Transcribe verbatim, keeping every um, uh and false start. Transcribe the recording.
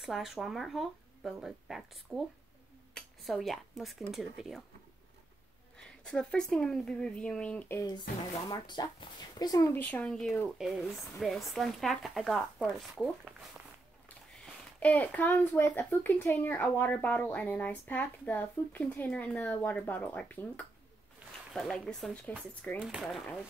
Slash Walmart haul, but like back to school. So yeah, let's get into the video. So the first thing I'm going to be reviewing is my Walmart stuff. First thing I'm going to be showing you is this lunch pack I got for school. It comes with a food container, a water bottle, and an ice pack. The food container and the water bottle are pink, but like this lunch case, it's green, so I don't really